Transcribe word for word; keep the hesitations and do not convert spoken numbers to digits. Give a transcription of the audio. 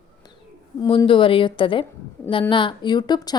ಮುಂದುವರಿಯುತ್ತದೆ. ನನ್ನ ಯೂಟ್ಯೂಬ್.